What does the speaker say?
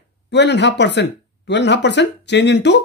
12.5%, 12.5% change into